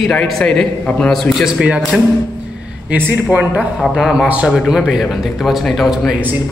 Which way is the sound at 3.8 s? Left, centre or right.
Centre.